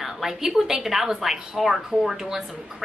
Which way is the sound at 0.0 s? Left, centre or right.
Centre.